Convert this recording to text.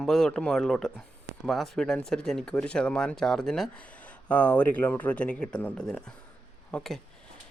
50 തൊട്ട് മുകളിലോട്ട്. അപ്പോൾ ആ സ്പീഡ് അനുസരിച്ച് എനിക്ക് 1% ചാർജിന് 1 കിലോമീറ്റർ വെച്ച് എനിക്ക് കിട്ടുന്നുണ്ട് ഇതിന്. ഓക്കെ.